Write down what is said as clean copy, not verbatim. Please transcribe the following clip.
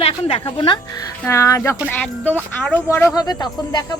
এখন দেখাবো না, যখন একদম আরও বড় হবে তখন দেখাবো।